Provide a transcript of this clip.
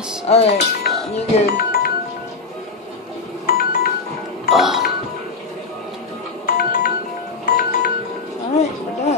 Alright, you're good. Alright, we're done.